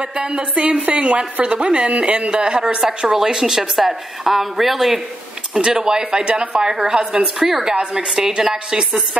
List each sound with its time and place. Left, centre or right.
0.2 s a woman's voice: right
3.3 s a woman's voice: centre
5.5 s speech: centre
6.6 s a woman's voice: centre
7.3 s a woman's voice: centre
7.7 s speech: right